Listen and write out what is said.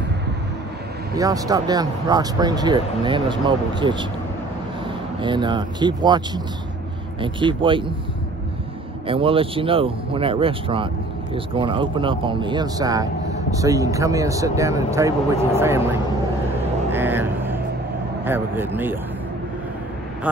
Y'all stop down Rock Springs here at Nana's Mobile Kitchen. And keep watching and keep waiting. And we'll let you know when that restaurant is going to open up on the inside so you can come in and sit down at the table with your family and have a good meal.